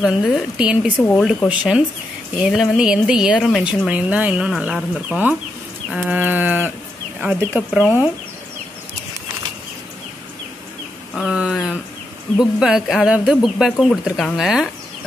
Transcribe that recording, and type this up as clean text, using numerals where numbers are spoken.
வந்து TNPSC old questions. இதில் வந்து எந்த இயரும் மென்ஷன் பண்ணியிருந்தால் இன்னும் நல்லா இருந்திருக்கும். அதுக்கப்புறம் புக் பேக், அதாவது புக் பேக்கும் கொடுத்துருக்காங்க.